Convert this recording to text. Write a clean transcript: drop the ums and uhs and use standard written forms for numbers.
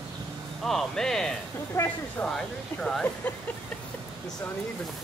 Oh man. The pressure's on. Try. It's uneven.